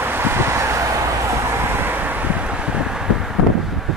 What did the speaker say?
(no speech)